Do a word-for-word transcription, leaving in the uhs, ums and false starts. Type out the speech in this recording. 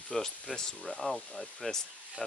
First pressure out, I press that.